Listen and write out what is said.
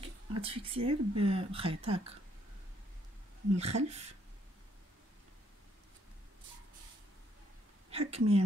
غتفيكسي غير بالخيط هكا من الخلف، حكميها.